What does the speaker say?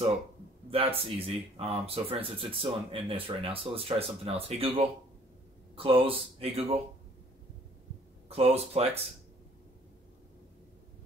So that's easy. So for instance, it's still in this right now. So let's try something else. Hey Google, close. Hey Google, close Plex.